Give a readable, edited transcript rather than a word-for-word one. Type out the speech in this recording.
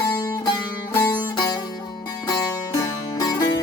(no speech)